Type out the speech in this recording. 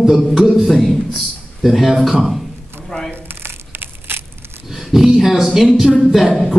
The good things that have come. Right. He has entered that